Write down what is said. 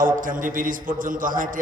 Daudkandi bridge পর্যন্ত হাঁটে।